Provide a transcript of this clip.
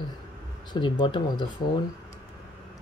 So the bottom of the phone.